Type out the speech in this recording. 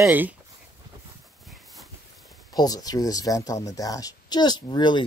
Pulls it through this vent on the dash. Just really